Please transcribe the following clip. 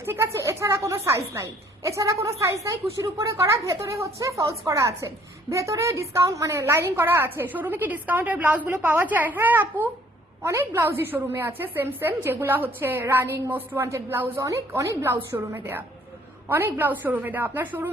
ঠিক আছে? এছাড়া কোনো সাইজ নাই, এছাড়া কোনো সাইজ নাই। কুশির উপরে করা, ভেতরে হচ্ছে ফলস করা আছে, ভেতরে ডিসকাউন্ট মানে লাইনিং করা আছে। শোরুমে কি ডিসকাউন্টের ব্লাউজগুলো পাওয়া যায়? হ্যাঁ আপু, অনেক ব্লাউজই শোরুমে আছে সেম সেম, যেগুলা হচ্ছে running most wanted blouse, অনেক অনেক ব্লাউজ শোরুমে দেয়া, অনেক ব্লাউজ শোরুমে দেওয়া। আপনার শোরুম।